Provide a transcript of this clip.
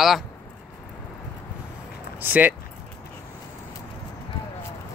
Sit.